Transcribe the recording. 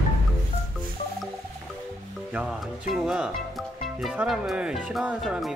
야, 이 친구가 사람을 싫어하는 사람이.